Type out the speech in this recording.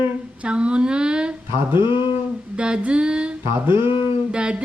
창문을 닫으. 닫으. 닫으.